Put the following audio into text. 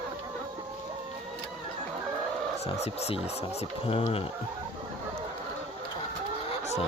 34 35